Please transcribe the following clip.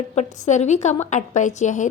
पटपट सर्व कामं आटपायची आहेत.